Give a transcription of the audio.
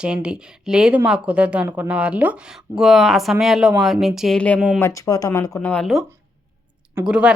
చేయండి. లేదు మాకు కుదరదు అనుకున్న వాళ్ళు, ఆ సమయాల్లో మేము చేయలేము, మర్చిపోతాం అనుకున్న వాళ్ళు గురువారం.